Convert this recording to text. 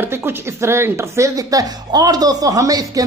कुछ इस तरह इंटरफेस दिखता है। और दोस्तों हमें इसके